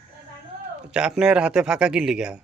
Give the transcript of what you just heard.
আচ্ছা, আপনার হাতে ফাঁকা কি লিগা?